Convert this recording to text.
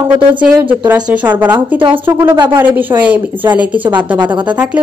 সঙ্গত যে যুক্তরাষ্ট্রের সরবরাহকৃত অস্ত্রগুলো ব্যবহারের বিষয়ে ইসরায়েলের কিছু বাধ্যবাধকতা থাকলেও।